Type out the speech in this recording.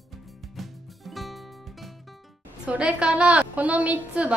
それからこの3つは。